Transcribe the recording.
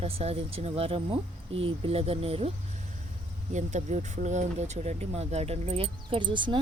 ప్రసాదించిన వరము ఈ బిల్లగన్నేరు. ఎంత బ్యూటిఫుల్గా ఉందో చూడండి. మా గార్డెన్లో ఎక్కడ చూసినా.